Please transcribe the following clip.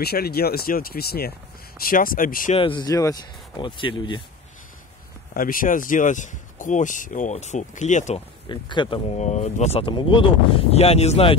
Обещали сделать к весне. Сейчас обещают сделать, вот те люди. Обещают сделать к лету, к этому 2020 году. Я не знаю,